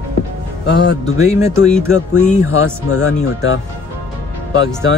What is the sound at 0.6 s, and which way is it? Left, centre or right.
Speech, left.